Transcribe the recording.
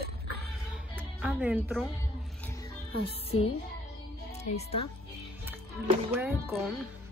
Adentro, así, ahí está. Luego.